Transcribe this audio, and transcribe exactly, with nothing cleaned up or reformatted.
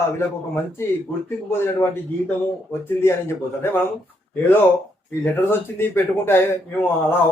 వీళ్ళకు ఒక మంచి గుర్తింపు పొందినటువంటి జీవితము వచ్చింది అని చెప్పొచ్చు. అంటే మనం ఏదో ఈ లెటర్స్ వచ్చింది పెట్టుకుంటే మేము అలా.